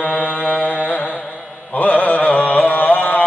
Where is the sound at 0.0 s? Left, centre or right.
Left.